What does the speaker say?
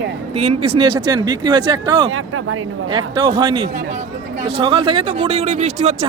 3 piece নিয়ে এসেছেন, বিক্রি হয়েছে একটাও? একটা পারিনি বাবা। একটাও হয়নি। তো সকাল থেকে তো গুড়ি গুড়ি বৃষ্টি হচ্ছে।